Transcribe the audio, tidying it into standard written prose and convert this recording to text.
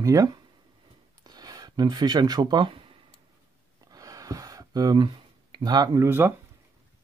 Hier einen Fischentschupper, einen Hakenlöser.